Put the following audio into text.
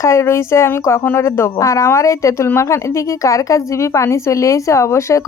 রয়েছে, আমি কখন ওরে দেবো। আর আমার এই তেঁতুল মাখান এদিকে কার কার জিবি পানি চলে এসেছে অবশ্যই।